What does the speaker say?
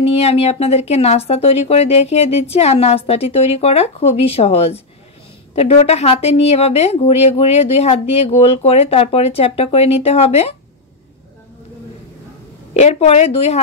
নিয়ে আমি আপনাদেরকে নাস্তা তৈরি করে দেখিয়ে দিচ্ছি, আর নাস্তাটি তৈরি করা খুবই সহজ। তো ডোটা হাতে নিয়ে এভাবে ঘুরিয়ে ঘুরিয়ে দুই হাত দিয়ে গোল করে তারপরে চ্যাপটা করে নিতে হবে। এরপরে দুই